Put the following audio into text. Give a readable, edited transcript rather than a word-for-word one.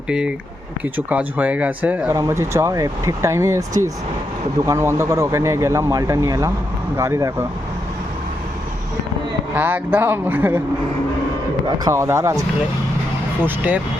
কিছু কাজ হয়ে গেছে। আর আমি বলছি চ, ঠিক টাইমে এসছিস তো, দোকান বন্ধ করে ওকে নিয়ে গেলাম, মালটা নিয়ে এলাম। গাড়ি দেখো একদম খাওয়া দাওয়ার আজকে। ফুটস্টেপ।